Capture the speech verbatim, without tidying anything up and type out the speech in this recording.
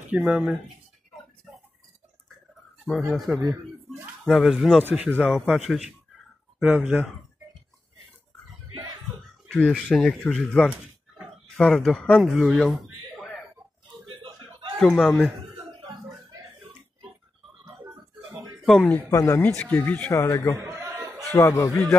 Mamy. Można sobie nawet w nocy się zaopatrzyć, prawda? Tu jeszcze niektórzy twardo handlują. Tu mamy pomnik pana Mickiewicza, ale go słabo widać.